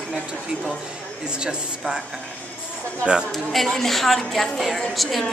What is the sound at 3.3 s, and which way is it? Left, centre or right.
A woman's voice, centre.